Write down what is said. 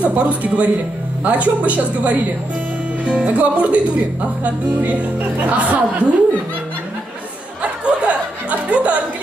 По-русски говорили. А о чем мы сейчас говорили? О гламурной дуре. Ах, о дуре. Ах, о дуре. Откуда?